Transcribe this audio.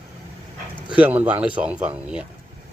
เครื่องมันวางได้สองฝั่งเงี้ย